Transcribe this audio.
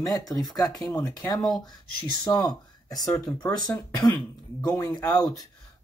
Met Rivka came on a camel. She saw a certain person going out.